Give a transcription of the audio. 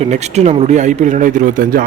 Next நம்மளுடைய IPL 2025.